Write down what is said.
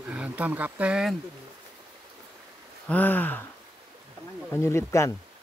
Hantam, Kapten. Ah, menyulitkan.